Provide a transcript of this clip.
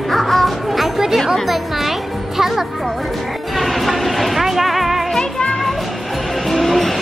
Uh-oh, I couldn't open my telephone. Hi guys! Hey guys!